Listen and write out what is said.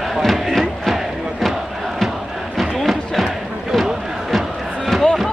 40試合。今日41試合。すごい。